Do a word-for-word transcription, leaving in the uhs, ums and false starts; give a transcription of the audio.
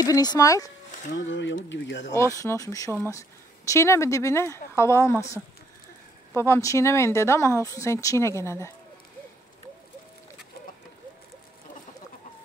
Dibini İsmail. Sana doğru yamuk gibi geldi bana. Olsun olsun, bir şey olmaz. Çiğne mi dibini, hava almasın. Babam çiğnemeyin dedi ama olsun, sen çiğne gene de.